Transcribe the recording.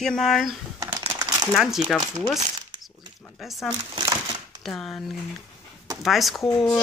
Viermal Landjägerwurst. So sieht man besser. Dann Weißkohl.